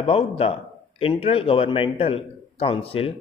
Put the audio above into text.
About the Intergovernmental Council.